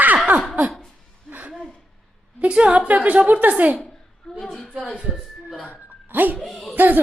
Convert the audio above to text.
দেখছো, আপনি আপনি সব উঠতেছে। আই, দাঁড়া।